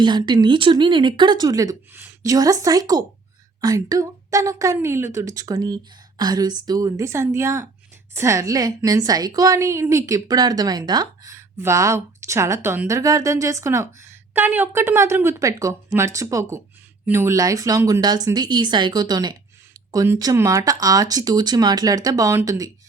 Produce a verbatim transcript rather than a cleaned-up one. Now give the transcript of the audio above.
ఇలాంటి నీచుడిని నేను ఎక్కడా చూడలేదు. You're a psycho అంటూ తన కన్నీళ్లు తుడుచుకొని అరుస్తూ ఉంది సంధ్య. సర్లే, నేను సైకో అని నీకు ఇప్పుడు అర్థమైందా? వావ్, చాలా తొందరగా అర్థం చేసుకున్నావు. కానీ ఒక్కటి మాత్రం గుర్తుపెట్టుకో, మర్చిపోకు. నువ్వు లైఫ్ లాంగ్ ఉండాల్సింది ఈ సైకోతోనే. కొంచెం మాట ఆచితూచి మాట్లాడితే బాగుంటుంది.